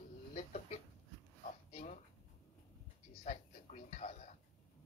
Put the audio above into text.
Little bit of ink inside the green color.